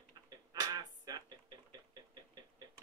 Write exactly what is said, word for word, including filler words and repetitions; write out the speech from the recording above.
I.